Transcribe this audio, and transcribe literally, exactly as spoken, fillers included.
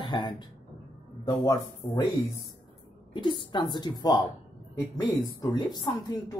Hand, the word raise, it is transitive verb. It means to lift something to.